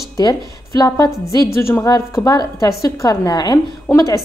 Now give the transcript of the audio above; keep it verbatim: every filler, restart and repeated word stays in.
دير في la pâte؟ تزيد زوج مغارف كبار تاع سكر ناعم وما.